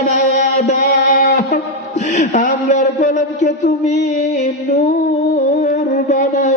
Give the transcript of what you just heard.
বানায়া দাও, আমরার কলমকে তুমি নূর বানায়।